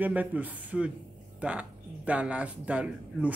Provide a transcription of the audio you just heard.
Mettre le feu dans le.